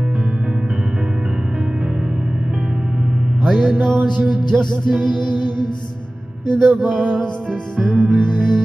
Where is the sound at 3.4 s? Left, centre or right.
Centre.